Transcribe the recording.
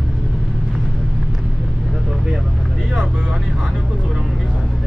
Di ya bu ani hanu ku chu rang ni.